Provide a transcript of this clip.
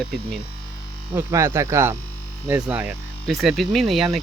Підмін. Ну, от в мене така, не знаю. Після підміни я не.